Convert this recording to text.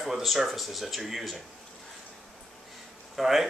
With the surfaces that you're using. All right.